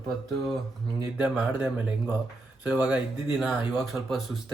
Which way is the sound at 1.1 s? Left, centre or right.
Centre.